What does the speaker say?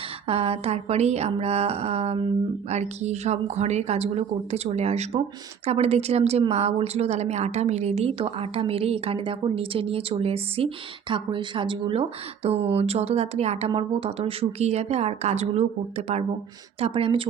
তারপরেই আমরা আর কি সব ঘরের কাজগুলো করতে চলে আসবো। তারপরে দেখছিলাম যে মা বলছিলো তাহলে আমি আটা মেরে দিই, তো আটা মেরেই এখানে দেখো নিচে নিয়ে চলে এসেছি ঠাকুরের সাজগুলো। তো যত তাড়াতাড়ি আটা মারবো তত শুকিয়ে যাবে আর কাজগুলোও করতে পারবো। তারপরে আমি।